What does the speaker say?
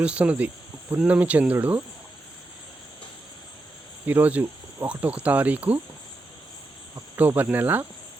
చూస్తున్నది పున్నమి చంద్రుడు. ఈరోజు 1వ తారీఖు అక్టోబర్ నెల.